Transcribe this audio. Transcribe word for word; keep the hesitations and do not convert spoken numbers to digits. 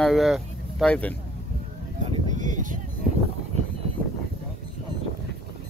Know uh, Dave then? Known him for years.